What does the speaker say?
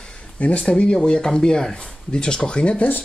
En este vídeo voy a cambiar dichos cojinetes.